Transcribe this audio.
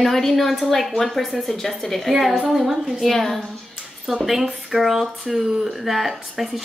No, I didn't know until like one person suggested it. Yeah, it was only one person. Yeah. So thanks, girl, to that spicy.